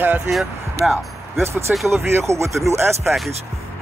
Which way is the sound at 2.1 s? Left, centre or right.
Right.